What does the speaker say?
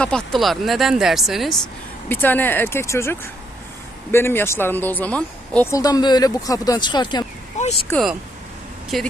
Kapattılar. Neden derseniz, bir tane erkek çocuk benim yaşlarımda o zaman okuldan böyle bu kapıdan çıkarken aşkım kedi.